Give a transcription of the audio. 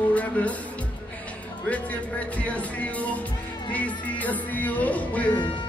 Rebel. Pretty, pretty, I see you. DC, I see you. Where?